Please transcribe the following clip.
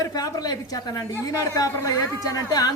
పేపర్లో వేయించేస్తానండి. ఈనాడు పేపర్లో వేయించానంటే.